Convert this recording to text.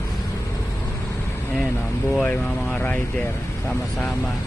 Ayan, ang buhay mga rider. Sama-sama.